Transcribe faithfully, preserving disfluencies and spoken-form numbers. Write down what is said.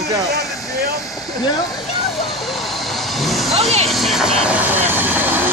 Yeah. Okay.